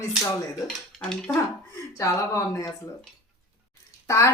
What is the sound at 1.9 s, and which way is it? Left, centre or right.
Speech, left.